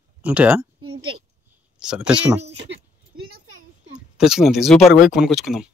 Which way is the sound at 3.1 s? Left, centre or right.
Right.